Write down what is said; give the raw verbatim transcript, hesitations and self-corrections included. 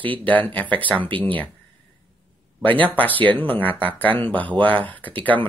Dan efek sampingnya. Banyak pasien mengatakan bahwa ketika